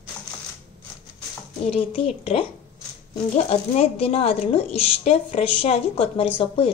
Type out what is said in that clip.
ಈ ರೀತಿ ಇಟ್ಟರೆ ನಿಮಗೆ 15 ದಿನ ಆದ್ರೂ ಇಷ್ಟೇ ಫ್ರೆಶ್ ಆಗಿ ಕೊತ್ತಂಬರಿ ಸೊಪ್ಪು.